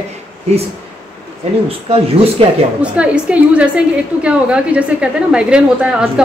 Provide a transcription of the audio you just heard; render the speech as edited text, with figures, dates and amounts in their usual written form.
इस यानी उसका यूज क्या क्या होता है? उसका इसके यूज ऐसे हैं कि एक तो क्या होगा कि जैसे कहते हैं ना माइग्रेन होता है, आध का।